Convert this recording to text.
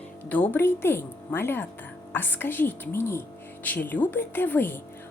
Добрий день, малята! А скажіть мені, чи любите ви